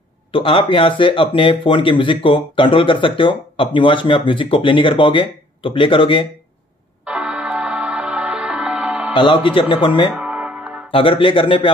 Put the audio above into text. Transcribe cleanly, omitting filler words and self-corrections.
तो आप यहाँ से अपने फोन के म्यूजिक को कंट्रोल कर सकते हो। अपनी वॉच में आप म्यूजिक को प्ले नहीं कर पाओगे तो प्ले करोगे, अलाउ कीजिए अपने फोन में। अगर प्ले करने पे।